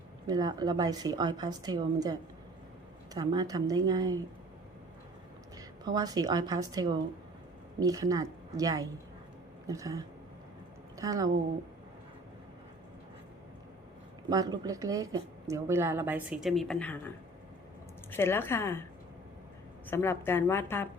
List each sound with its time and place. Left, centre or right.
0.3 s a woman's voice: centre
3.2 s a woman's voice: centre
5.5 s a woman's voice: centre
14.3 s a woman's voice: centre
18.1 s a woman's voice: centre
19.9 s a woman's voice: centre